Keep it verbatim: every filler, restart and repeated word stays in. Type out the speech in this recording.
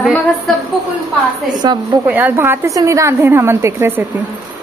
सबको कोई उपास है, सबको कोई आज भाते से नहीं रांधे हमन तेकरे सेती।